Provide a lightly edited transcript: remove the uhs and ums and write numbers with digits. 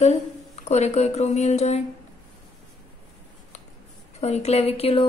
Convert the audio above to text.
Coracoacromial joint, sorry, claviculo.